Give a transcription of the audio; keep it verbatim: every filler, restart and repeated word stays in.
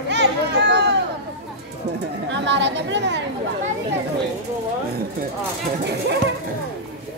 Amarate primero.